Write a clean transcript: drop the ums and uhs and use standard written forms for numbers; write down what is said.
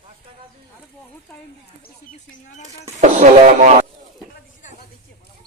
আসসালামু।